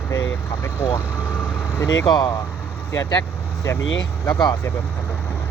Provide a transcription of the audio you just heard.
ไปขับแมคโคร ทีนี้ก็เสียแจ็คเสียหมีแล้วก็เสียเบิมครับผม